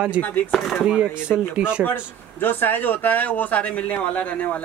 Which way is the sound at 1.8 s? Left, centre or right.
Left.